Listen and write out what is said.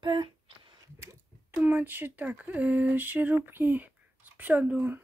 Tu macie tak, śrubki z przodu.